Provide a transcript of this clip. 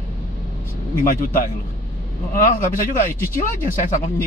5 juta gitu. Ah, nggak bisa juga, cicil aja, saya sanggup.